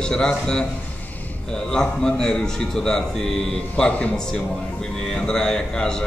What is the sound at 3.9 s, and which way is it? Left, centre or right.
Speech, left.